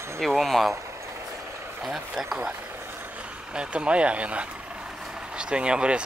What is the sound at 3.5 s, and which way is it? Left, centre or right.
Speech, right.